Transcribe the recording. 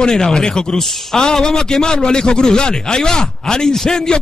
Poner ahora? Alejo Cruz. Ah, vamos a quemarlo, Alejo Cruz, dale. Ahí va, al incendio.